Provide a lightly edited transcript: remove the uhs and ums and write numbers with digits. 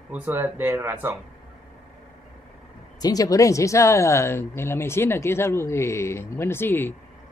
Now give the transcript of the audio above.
Uso de razón. Ciencia forense, esa en la medicina que es algo de, bueno, sí.